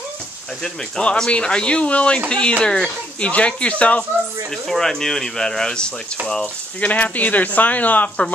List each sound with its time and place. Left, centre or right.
0.9 s speech: centre
4.6 s speech: centre
6.4 s speech: left